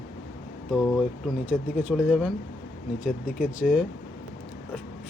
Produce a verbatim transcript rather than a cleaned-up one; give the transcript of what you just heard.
তো একটু নিচের দিকে চলে যাবেন। নিচের দিকে যেয়ে।